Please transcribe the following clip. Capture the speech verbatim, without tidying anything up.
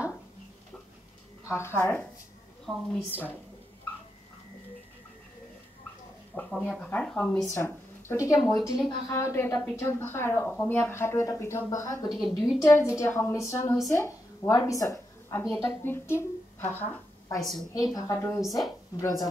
ভাষাৰ সংমিশ্ৰণ, অসমীয়া ভাষাৰ সংমিশ্ৰণ। গতিকে মৈথিলী ভাষাটো এটা পৃথক ভাষা আৰু অসমীয়া ভাষাটো এটা পৃথক ভাষা। গতিকে দুয়োটাৰ যেতিয়া সংমিশ্ৰণ হৈছে, হোৱাৰ পিছত আমি এটা কৃত্ৰিম ভাষা পাইছোঁ। সেই ভাষাটোৱে হৈছে ব্ৰজ।